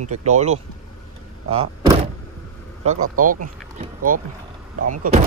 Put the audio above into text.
Tuyệt đối luôn. Đó. Rất là tốt. Cốp đóng cực.